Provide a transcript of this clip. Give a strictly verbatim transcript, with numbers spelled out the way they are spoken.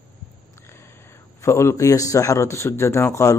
फ़उल्क़ियस्सहरतु सुज्जदन क़ालू।